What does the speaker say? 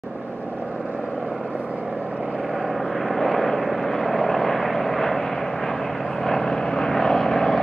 (no speech)